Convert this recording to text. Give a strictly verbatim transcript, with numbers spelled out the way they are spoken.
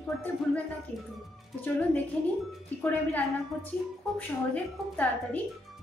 করতে ভুলবেন না কিন্তু। তো চলুন দেখে নিই কী করে আমি রান্না করছি খুব সহজে, খুব তাড়াতাড়ি।